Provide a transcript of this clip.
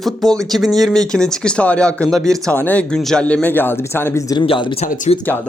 Futbol 2022'nin çıkış tarihi hakkında bir tane güncelleme geldi. Bir tane bildirim geldi. Bir tane tweet geldi.